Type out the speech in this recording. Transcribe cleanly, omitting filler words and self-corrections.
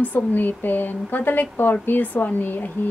Suk ni pen Catholic pawlpi suah ni ahi.